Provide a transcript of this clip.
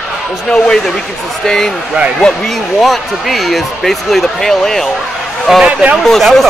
There's no way that we can sustain what we want to be is basically the pale ale that people associate.